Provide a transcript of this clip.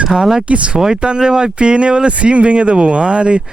শালা কি শয়তান রে ভাই, পেনে বলে সিম ভেঙে দেবো। আরে।